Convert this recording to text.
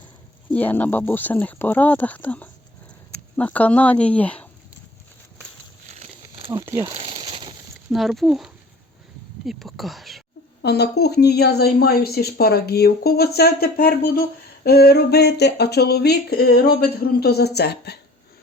Є на бабусиних порадах там, на каналі є. От я нарву і покажу. А на кухні я займаюся шпарагівку, оце тепер буду робити, а чоловік робить ґрунтозацепи.